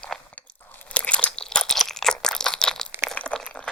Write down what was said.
(no speech)